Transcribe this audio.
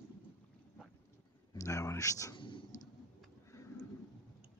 Nema ništa.